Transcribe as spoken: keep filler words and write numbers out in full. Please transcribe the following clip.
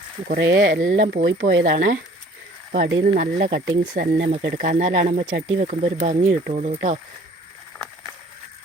കുറേ എല്ലാം പോയി പോയതാണ്. അപ്പോൾ അടിയിൽ നിന്ന് നല്ല കട്ടിങ്സ് തന്നെ നമുക്ക് എടുക്കാം. എന്നാലാണ് നമ്മൾ ചട്ടി വെക്കുമ്പോൾ ഒരു ഭംഗി കിട്ടുള്ളൂ കേട്ടോ.